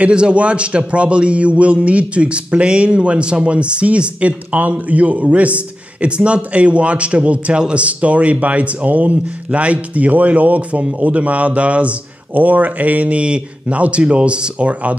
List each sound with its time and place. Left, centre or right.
0.0 s a man's voice: right